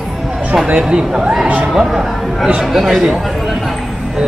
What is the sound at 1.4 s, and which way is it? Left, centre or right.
Speech, right.